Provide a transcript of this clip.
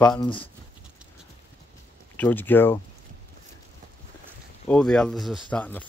Buttons, Georgy Girl. All the others are starting to